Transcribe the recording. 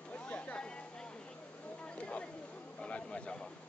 好，来怎么想法？